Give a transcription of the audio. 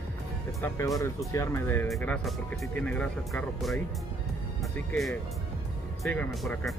Está peor ensuciarme de grasa, porque sí tiene grasa el carro por ahí. Así que síganme por acá.